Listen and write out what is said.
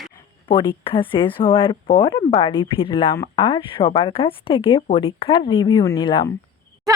পরীক্ষা শেষ হওয়ার পর বাড়ি ফিরলাম আর সবার কাছ থেকে পরীক্ষার রিভিউ নিলাম।